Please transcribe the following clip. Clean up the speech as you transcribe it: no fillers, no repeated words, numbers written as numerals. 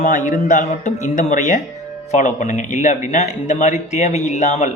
இருந்தால் மட்டும் இந்த முறையை ஃபாலோ பண்ணுங்கள். இல்லை அப்படின்னா இந்த மாதிரி தேவையில்லாமல்.